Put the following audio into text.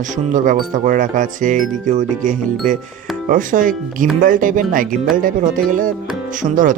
সুন্দর ব্যবস্থা করে রাখা আছে, এদিকে ওদিকে হিলবে। অবশ্যই গিম্বাল টাইপের নাই, গিম্বাল টাইপের হতে গেলে সুন্দর হতো।